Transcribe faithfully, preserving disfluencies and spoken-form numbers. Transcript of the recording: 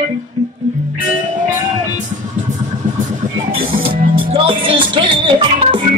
The coast is clear.